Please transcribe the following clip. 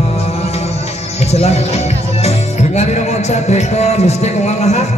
Mitela. Ring·anirango on·tisa track-o mistake ong·angaha.